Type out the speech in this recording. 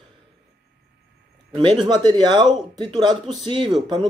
Menos material triturado possível, para não